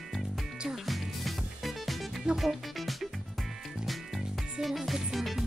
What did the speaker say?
Tsaka. Naku. Sira agad sa akin.